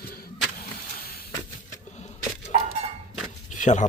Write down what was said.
Fjallhatt.